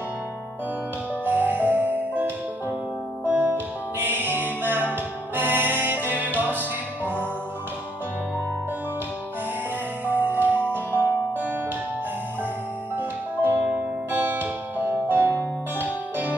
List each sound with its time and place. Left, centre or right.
1.2 s music: right
10.0 s music: right
12.9 s music: right